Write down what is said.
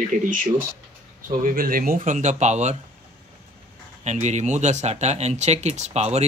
Related issues. So we will remove from the power and we remove the SATA and check its power.